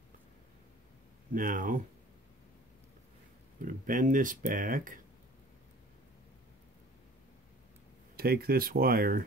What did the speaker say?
Now, I'm going to bend this back, take this wire.